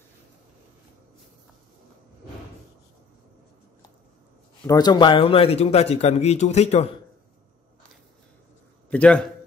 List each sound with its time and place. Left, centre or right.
4.6 s a man's voice: centre
8.9 s a man's voice: centre